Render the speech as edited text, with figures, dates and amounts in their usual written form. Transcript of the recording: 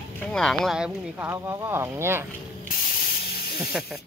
ข้างหลังอะไรพรุ่งนี้เขาก็ออกเงี้ย